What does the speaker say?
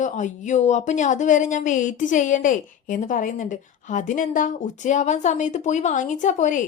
അയ്യോ, അപ്പൊ ഞാൻ അതുവരെ ഞാൻ വെയിറ്റ് ചെയ്യണ്ടേ എന്ന് പറയുന്നുണ്ട്. അതിനെന്താ, ഉച്ചയാവാൻ സമയത്ത് പോയി വാങ്ങിച്ചാ പോരെ.